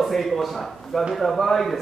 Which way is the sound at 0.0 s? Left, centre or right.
Centre.